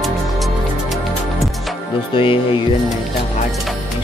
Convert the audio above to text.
दोस्तों ये है UN Mehta heart.